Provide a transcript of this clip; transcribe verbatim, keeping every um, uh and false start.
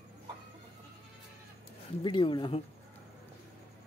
Video बनाओ।